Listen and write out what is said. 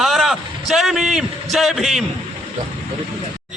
Jai Bhim, Jai Bhim.